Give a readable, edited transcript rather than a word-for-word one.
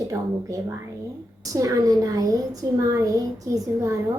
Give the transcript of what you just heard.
တော်မူခဲ့ပါတယ်။ရှင်အာနန္ဒာရဲ့ကြီးမားတဲ့ကျေးဇူးကတော့